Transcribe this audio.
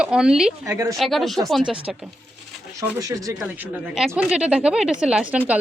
Only 1150 টাকা। সর্বশেষ যে কালেকশনটা দেখাচ্ছি। এখন যেটা দেখাবো, এটা হচ্ছে লাস্ট অন।